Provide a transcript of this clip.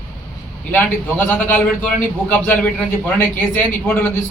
ఇలాంటి దొంగ సంతకాలు పెడుతున్నారని, భూ కబ్జాలు పెట్టినని చెప్పి మొన్ననే కేసు అయింది. ఇటువంటి వాళ్ళని.